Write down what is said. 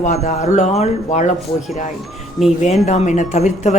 அருளால் வாழப்போகிறாய். நீ வேண்டாம் என தவிர்த்தவர்.